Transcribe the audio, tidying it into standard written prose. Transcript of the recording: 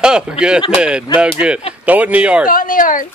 No good. No good. Throw it in the yard. Throw it in the yard.